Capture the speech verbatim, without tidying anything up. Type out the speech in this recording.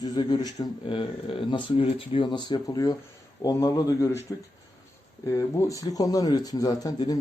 Yüzle görüştüm. E, nasıl üretiliyor, nasıl yapılıyor. Onlarla da görüştük. E, bu silikondan üretim zaten. Dediğim.